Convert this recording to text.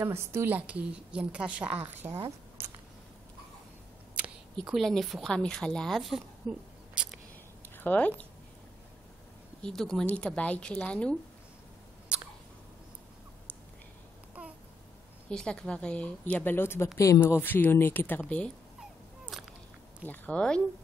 מסטולה כי היא ינקה שעה עכשיו. היא כולה נפוחה מחלב. נכון? היא דוגמנית הבית שלנו. יש לה כבר יבלות בפה מרוב שהיא יונקת הרבה. נכון?